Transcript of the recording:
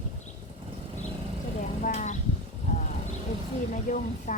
แสดงว่า FC มายง